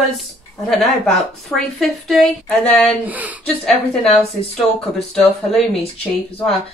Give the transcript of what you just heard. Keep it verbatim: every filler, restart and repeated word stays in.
Was, I don't know, about three fifty. And then just everything else is store cupboard stuff. Halloumi's cheap as well.